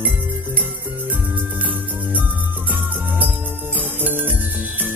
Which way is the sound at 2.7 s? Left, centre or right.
Right.